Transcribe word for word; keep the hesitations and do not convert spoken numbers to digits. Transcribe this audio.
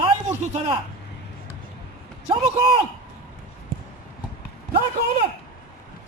Daha iyi vursun sana. Çabuk ol. Kalk oğlum.